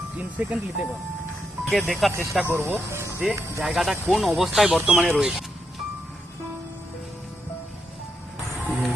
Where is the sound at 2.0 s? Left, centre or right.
Centre.